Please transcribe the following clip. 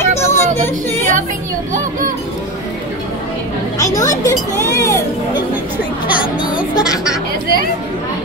I know what this is. Helping you. Blow, blow. I know what this is. It's a trick candles. Is it?